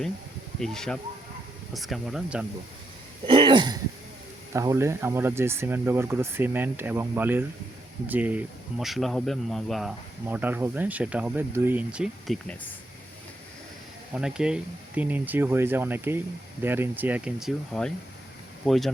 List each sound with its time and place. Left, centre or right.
0.6 s speech: centre
3.2 s a sound: centre
4.5 s speech: centre
14.1 s speech: centre